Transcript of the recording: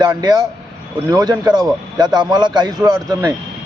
दांड्या नियोजन करावं, त्यात आम्हाला काहीसुद्धा अडचण नाही.